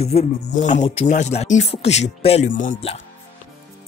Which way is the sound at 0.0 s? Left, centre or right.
Left.